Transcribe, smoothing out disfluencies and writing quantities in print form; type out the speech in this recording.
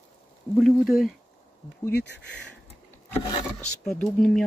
Блюдо будет с подобными.